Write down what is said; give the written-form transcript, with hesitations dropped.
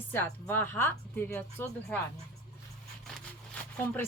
Вага 900 грамів.